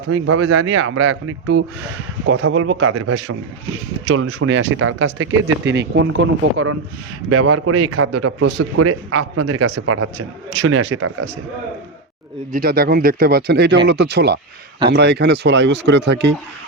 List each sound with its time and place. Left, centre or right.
0.1 s speech: right
0.4 s a man's voice: right
4.0 s speech: right
7.3 s a man's voice: right
8.8 s speech: right
9.8 s speech: right
10.6 s speech: right
12.5 s speech: right